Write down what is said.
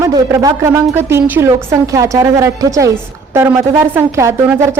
मध्ये प्रभाग क्रमांक 3ची लोकसंख्या 4048 तर मतदारसंख्या 2400.